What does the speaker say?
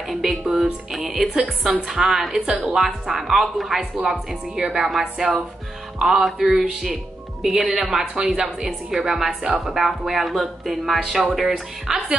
And big boobs, and it took some time. It took lots of time. All through high school, I was insecure about myself. All through shit, beginning of my 20s, I was insecure about myself, about the way I looked and my shoulders. I'm still